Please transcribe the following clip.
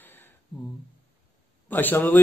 Başarılı.